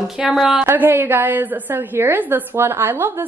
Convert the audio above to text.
Camera. Okay, you guys, so here is this one. I love this.